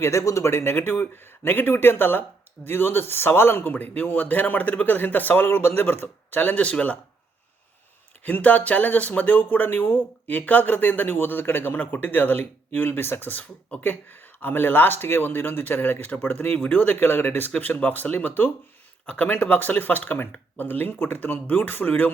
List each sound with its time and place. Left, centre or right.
0.0 s speech: left
6.7 s speech: centre
8.2 s speech: left
19.0 s speech: left